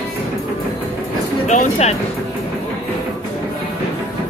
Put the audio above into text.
Doon saan?